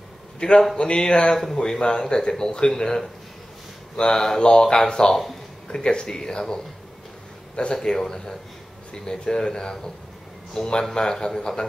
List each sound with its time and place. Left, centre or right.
0.4 s a man's voice: left
1.3 s speech: centre